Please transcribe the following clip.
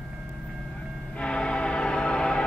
(no speech)